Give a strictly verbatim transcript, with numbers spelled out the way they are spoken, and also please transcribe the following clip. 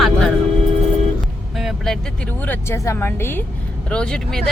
మాట్లాడదాం. మేము ఎప్పుడైతే తిరువూరు వచ్చేసామండి. రోజుటి మీద.